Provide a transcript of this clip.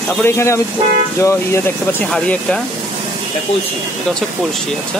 তারপরে এখানে আমি ইয়ে দেখতে পাচ্ছি হাঁড়ি একটা, এটা কলসি। এটা হচ্ছে কলসি। আচ্ছা।